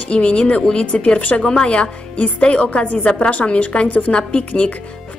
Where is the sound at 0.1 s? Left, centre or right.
Left.